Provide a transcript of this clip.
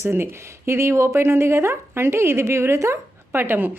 ఇది ఓపెన్ ఉంది కదా, అంటే ఇది వివృత పటము.